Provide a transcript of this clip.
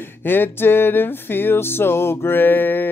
It didn't feel so great.